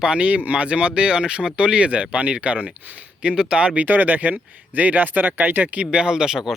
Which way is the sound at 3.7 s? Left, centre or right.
Right.